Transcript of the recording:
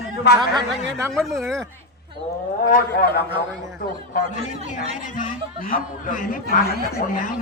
อยู่บ้านไหน ดังดังดังมัดมือเลย โอ้ยพ่อลำลงตุ้มพ่อ มาเล่นเกมได้นะคะนะถ่ายรูปกับน้องเสร็จแล้ว